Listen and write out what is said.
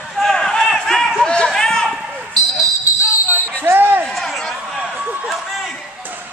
10.